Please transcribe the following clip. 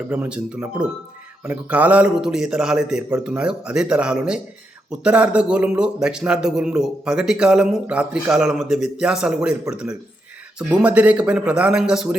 పరిభ్రమణ చెందుతున్నప్పుడు మనకు కాలాలు, ఋతువులు ఏ తరహాలో అయితే ఏర్పడుతున్నాయో అదే తరహాలోనే ఉత్తరార్ధగోళంలో, దక్షిణార్ధగోళంలో పగటి కాలము, రాత్రి కాలాల మధ్య వ్యత్యాసాలు కూడా ఏర్పడుతున్నవి. సో భూమధ్య రేఖ పైన ప్రధానంగా సూర్య